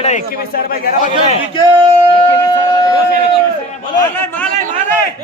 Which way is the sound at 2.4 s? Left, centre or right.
Centre.